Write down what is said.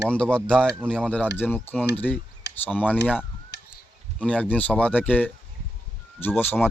বন্দ্যোপাধ্যায়, উনি আমাদের রাজ্যের মুখ্যমন্ত্রী সম্মানীয়া, উনি একদিন সভা থেকে যুব সমাজ।